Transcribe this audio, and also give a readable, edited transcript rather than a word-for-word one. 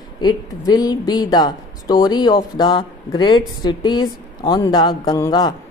It will be the story of the great cities on the Ganga.